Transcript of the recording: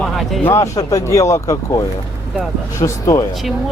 Наше-то дело какое? Да. Шестое. Чим.